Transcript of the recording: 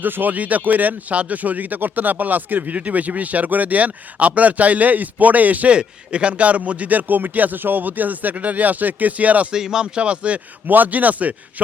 সহযোগিতা করেন, সাহায্য সহযোগিতা করতে না পারলে আজকের ভিডিওটি বেশি বেশি শেয়ার করে দেন। আপনারা চাইলে স্পটে এসে এখানকার মসজিদের কমিটি আছে, সভাপতি আছে, সেক্রেটারি আছে, কেশিয়ার আছে, ইমাম সাহেব আছে, মুয়াজ্জিন আছে।